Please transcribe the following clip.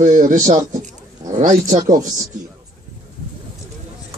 Ryszard Rajczakowski.